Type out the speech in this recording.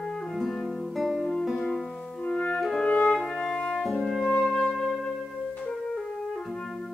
(no speech)